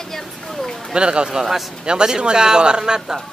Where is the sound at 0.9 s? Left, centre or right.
Right.